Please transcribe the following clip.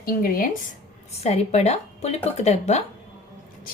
Ingredients: సరిపడా పులుపుకు దెబ్బ.